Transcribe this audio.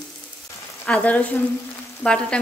আদা রসুন বাটাটা।